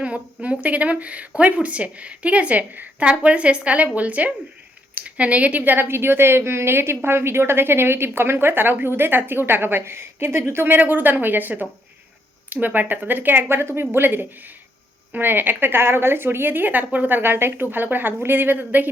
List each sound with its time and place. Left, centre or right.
0.0 s a woman's voice: right
10.8 s speech: right